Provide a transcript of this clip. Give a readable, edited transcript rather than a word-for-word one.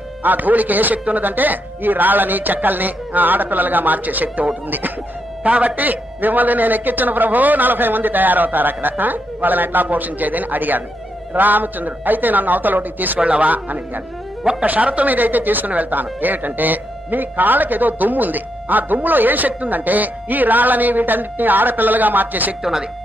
ఆ ధూళికి ఏ శక్తి ఉన్నదంటే ఈ రాళ్ళని చెక్కల్ని ఆడపిల్లలుగా మార్చే శక్తి ఒకటి ఉంది. కాబట్టి మిమ్మల్ని నేను ఎక్కించిన ప్రభు, 40 మంది తయారవుతారు అక్కడ, వాళ్ళని ఎట్లా పోషించేది అని అడిగాడు రామచంద్రుడు. అయితే నన్ను అవతలోటికి తీసుకెళ్ళవా అని అడిగాడు. ఒక్క షరతు మీద అయితే తీసుకుని వెళ్తాను. ఏమిటంటే మీ కాళ్ళకి ఏదో దుమ్ము ఉంది, ఆ దుమ్ములో ఏ శక్తి ఉందంటే ఈ రాళ్ళని వీటన్నిటిని ఆడపిల్లలుగా మార్చే శక్తి ఉన్నది.